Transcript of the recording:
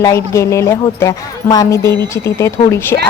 Light गेलेल्या होत्या. मग आम्ही देवीची तिथे थोडीशी.